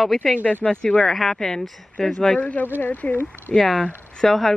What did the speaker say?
We think this must be where it happened. There's like birds over there too. Yeah. So how do